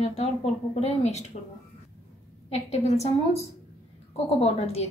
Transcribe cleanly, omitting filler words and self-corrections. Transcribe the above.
এটা অল্প অল্প করে মিক্সড করব। 1 টেবিল চামচ কোকো পাউডার দিয়ে।